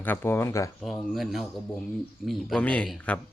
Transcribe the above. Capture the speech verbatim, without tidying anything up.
ครับเพราะมันก็ เพราะเงินเฮาก็บ่มี บ่มีครับ